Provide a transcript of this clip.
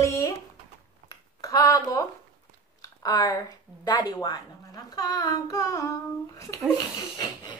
Lee, Cargo, or Daddy One? Cargo.